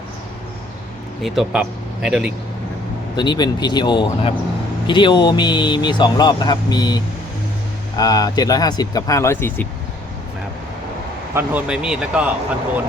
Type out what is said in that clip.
นี่ตัวปรับไฮดรอลิก ตัวนี้เป็น PTO นะครับ PTO มีสองรอบนะครับ มี750 กับ 540 นะครับ control ใบมีดแล้วก็ control